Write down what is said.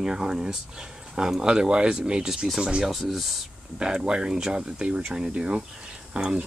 Your harness. Otherwise, it may just be somebody else's bad wiring job that they were trying to do.